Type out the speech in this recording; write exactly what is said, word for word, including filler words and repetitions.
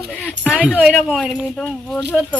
আমি তো ওইরকম ওইরকম, তুমি বোঝো তো।